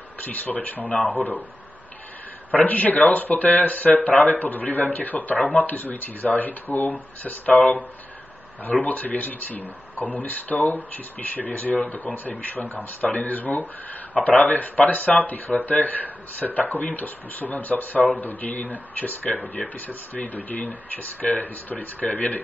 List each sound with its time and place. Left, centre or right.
0.2 s speech: left
2.5 s speech: left
8.6 s speech: left